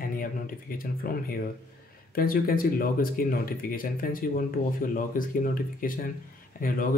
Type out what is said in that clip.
Any app notification from here. Friends, you can see lock screen notification. Friends, you want to off your lock screen notification and your lock